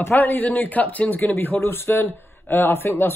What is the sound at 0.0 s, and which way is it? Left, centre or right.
Speech, left.